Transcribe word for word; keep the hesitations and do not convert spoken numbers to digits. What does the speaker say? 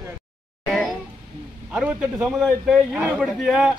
அறுபத்தெட்டு சமுதாயத்தை இழிவுபடுத்திய.